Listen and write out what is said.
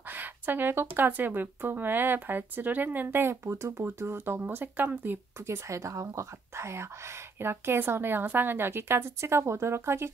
총 7가지 물품을 발주를 했는데 모두 모두 너무 색감도 예쁘게 잘 나온 것 같아요. 이렇게 해서 오늘 영상은 여기까지 찍어보도록 하겠고요.